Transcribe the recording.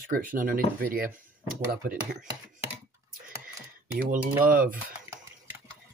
Description underneath the video what I put in here. You will love.